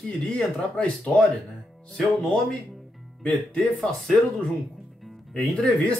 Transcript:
Que iria entrar para a história, né? Seu nome, BT Faceiro do Junco. Em entrevista